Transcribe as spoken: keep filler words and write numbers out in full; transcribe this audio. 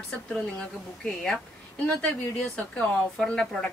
WhatsApp through നിങ്ങൾക്ക് book ചെയ്യാം. ഇന്നത്തെ വീഡിയോസ് ഒക്കെ ഓഫറിന്റെ പ്രൊഡക്റ്റ്.